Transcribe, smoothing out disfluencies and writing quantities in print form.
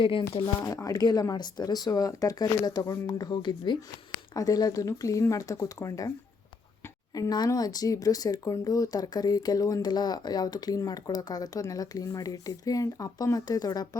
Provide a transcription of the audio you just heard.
ಅಂತೆಲ್ಲ ಅಡುಗೆ ಎಲ್ಲ ಮಾಡಿಸ್ತಾರೆ. ಸೊ ತರಕಾರಿ ಎಲ್ಲ ತೊಗೊಂಡು ಹೋಗಿದ್ವಿ. ಅದೆಲ್ಲದನ್ನು ಕ್ಲೀನ್ ಮಾಡ್ತಾ ಕೂತ್ಕೊಂಡೆ. ಆ್ಯಂಡ್ ನಾನು ಅಜ್ಜಿ ಇಬ್ಬರು ಸೇರಿಕೊಂಡು ತರಕಾರಿ ಕೆಲವೊಂದೆಲ್ಲ ಯಾವುದು ಕ್ಲೀನ್ ಮಾಡ್ಕೊಳ್ಳೋಕ್ಕಾಗುತ್ತೋ ಅದನ್ನೆಲ್ಲ ಕ್ಲೀನ್ ಮಾಡಿ ಇಟ್ಟಿದ್ವಿ. ಆ್ಯಂಡ್ ಅಪ್ಪ ಮತ್ತು ದೊಡ್ಡಪ್ಪ.